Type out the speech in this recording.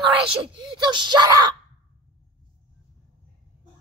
Issues, so shut up!